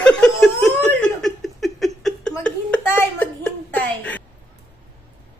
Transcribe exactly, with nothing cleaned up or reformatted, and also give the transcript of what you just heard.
Maghintay, maghintay.